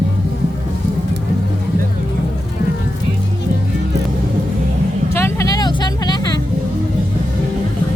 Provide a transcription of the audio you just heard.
ชนพะนะลูก ชนพะนะฮะ